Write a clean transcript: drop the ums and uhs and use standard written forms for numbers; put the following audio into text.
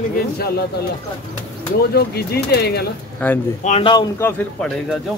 इंशाअल्लाह ताला जो जो गिजी जाएगा ना, हाँ जी, पांडा उनका फिर पड़ेगा। जो।